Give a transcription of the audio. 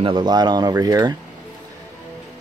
Another light on over here.